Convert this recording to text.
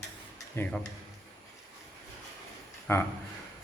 นี่ครับ